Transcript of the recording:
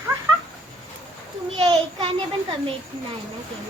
तुम्ही एकाने पण कमेंट नाही ना केलं.